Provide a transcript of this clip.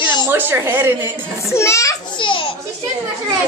Gonna mush your head in it. Smash it. She should mush her head.